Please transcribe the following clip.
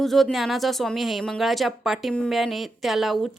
जो ज्ञानाचा स्वामी आहे, मंगळाच्या पाठिंब्याने त्याला उच्च.